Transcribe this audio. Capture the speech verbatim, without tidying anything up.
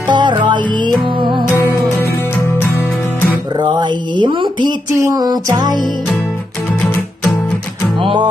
แต่รอยยิ้ม รอยยิ้มที่จริงใจ